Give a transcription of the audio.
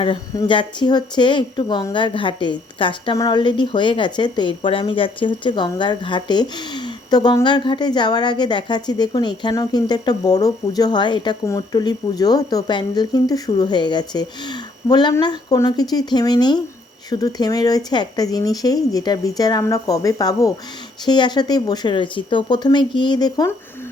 আর যাচ্ছি হচ্ছে একটু গঙ্গার ঘাটে, কাজটা আমার অলরেডি হয়ে গেছে। তো এরপরে আমি যাচ্ছি হচ্ছে গঙ্গার ঘাটে। তো গঙ্গার ঘাটে যাওয়ার আগে দেখাচ্ছি, দেখুন এখানেও কিন্তু একটা বড় পুজো হয়, এটা কুমোরটুলি পুজো। তো প্যান্ডেল কিন্তু শুরু হয়ে গেছে। বললাম না কোনো কিছুই থেমে নেই, শুধু থেমে রয়েছে একটা জিনিসেই, যেটার বিচার আমরা কবে পাবো সেই আশাতেই বসে রয়েছি। তো প্রথমে গিয়ে দেখুন।